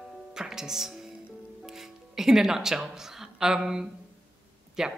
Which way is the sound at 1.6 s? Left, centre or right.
Centre.